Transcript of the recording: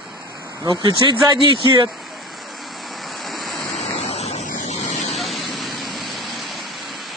Ну, включіть задній хід.